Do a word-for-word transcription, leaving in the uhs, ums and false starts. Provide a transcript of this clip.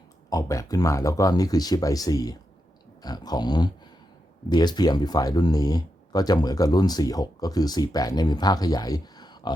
ออกแบบขึ้นมา แล้วก็นี่คือชิป ไอ ซี ของ ดี เอส พี Amplify รุ่นนี้ก็จะเหมือนกับรุ่น สี่สิบหก ก็คือ สี่สิบแปดเนี่ยมีภาคขยาย